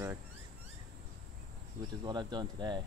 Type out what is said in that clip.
Which is what I've done today.